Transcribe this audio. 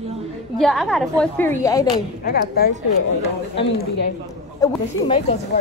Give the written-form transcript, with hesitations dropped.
Yeah, I got a fourth period A day. I got third period A day. I mean B day. But she make us work.